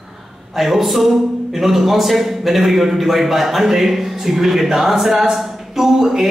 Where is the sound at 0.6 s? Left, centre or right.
Centre.